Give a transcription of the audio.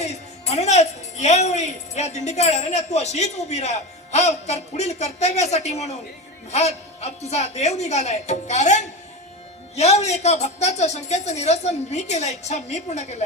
म्हणूनच यावेळी या दिंडीकाळ अरण्यात तू अशीच उभी राहा. हा पुढील कर्तव्यासाठी म्हणून हा तुझा देव निघालाय. कारण यावेळी एका भक्ताच्या शंकेचं निरसन मी केलं, इच्छा मी पूर्ण केलंय.